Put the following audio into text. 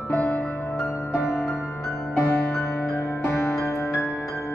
(no speech)